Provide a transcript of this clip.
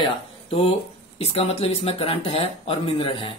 तो इसका मतलब इसमें करंट है और मिनरल है।